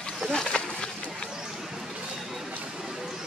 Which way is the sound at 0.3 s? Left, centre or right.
Centre.